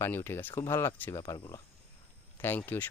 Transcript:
পানি উঠে গেছে। খুব ভালো লাগছে ব্যাপারগুলো। Thank you.